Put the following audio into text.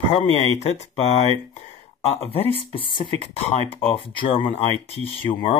permeated by a very specific type of German IT humor.